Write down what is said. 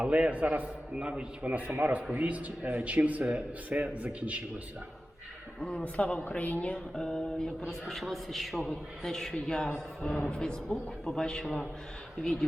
Але зараз навіть вона сама розповість, чим це все закінчилося. Слава Україні! Якби розпочалося з чого? Те, що я в Фейсбук побачила відео.